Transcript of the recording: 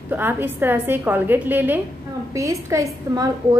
तो आप इस तरह से कॉलगेट ले लें। पेस्ट का इस्तेमाल।